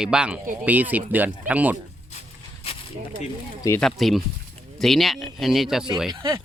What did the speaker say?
บ้างปี 10 เดือนทั้งหมด สีทับทิม สีเนี้ยอันนี้จะสวย